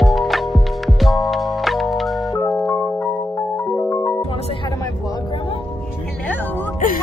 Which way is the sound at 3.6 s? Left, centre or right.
Centre.